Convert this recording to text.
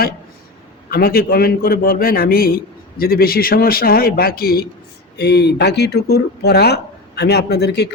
আমাকে কমেন্ট করে বলবেন। আমি যদি বেশি সমস্যা হয় বাকিটুকুর পড়া আমি আপনাদেরকে।